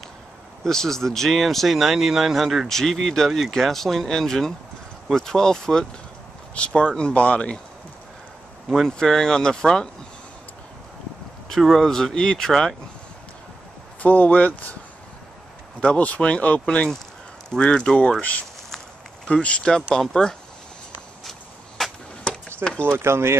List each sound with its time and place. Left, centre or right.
0.7 s speech: centre
6.5 s speech: centre
8.7 s speech: centre
11.4 s speech: centre
14.0 s speech: left
15.8 s speech: left
19.2 s speech: centre
21.3 s a sound: centre
22.2 s chop: centre
22.8 s speech: right